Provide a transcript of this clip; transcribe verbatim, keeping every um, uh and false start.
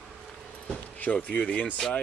Show a few of the inside.